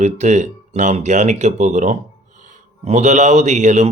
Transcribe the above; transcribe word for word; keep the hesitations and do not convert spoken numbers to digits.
குறித்து நாம் தியானிக்கப் போகிறோம். முதலாவது எலும்பு.